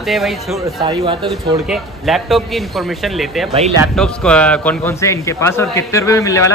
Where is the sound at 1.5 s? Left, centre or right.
Centre.